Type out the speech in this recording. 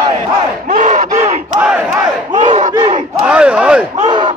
Modi Modi.